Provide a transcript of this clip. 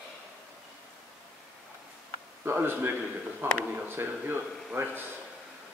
Na, alles Mögliche, das brauche ich nicht erzählen. Hier rechts.